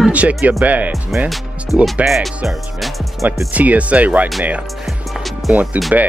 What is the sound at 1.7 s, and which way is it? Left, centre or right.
Speech, centre.